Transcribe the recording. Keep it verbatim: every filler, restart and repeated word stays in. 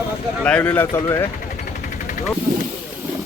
Live लिलाव चालू आहे.